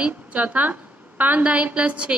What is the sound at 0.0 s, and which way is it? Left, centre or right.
A woman's voice, right.